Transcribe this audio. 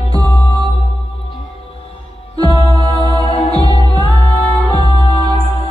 Tú la hierba más.